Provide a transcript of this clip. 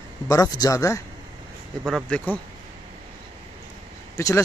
बर्फ़ ज़्यादा है, ये बर्फ़ देखो। पिछले।